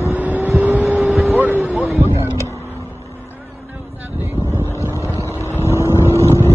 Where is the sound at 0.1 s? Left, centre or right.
Right.